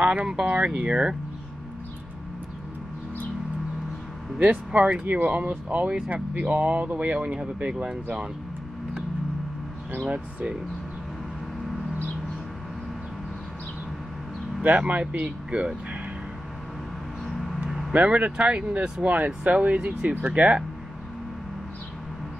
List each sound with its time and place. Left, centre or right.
0.2 s speech: centre
4.4 s speech: right
10.0 s speech: right
14.6 s speech: right
17.3 s a sound: centre
17.6 s vehicle: centre
17.9 s speech: right